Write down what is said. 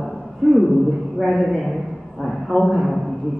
food rather than alcohol.